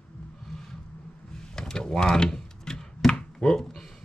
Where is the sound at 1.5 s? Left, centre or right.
Left.